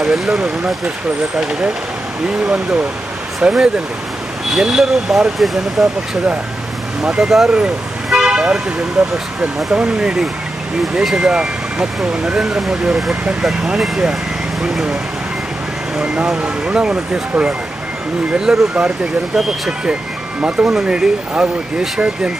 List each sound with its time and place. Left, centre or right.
0.0 s speech: centre
2.2 s speech: centre
7.0 s speech: centre
16.0 s speech: centre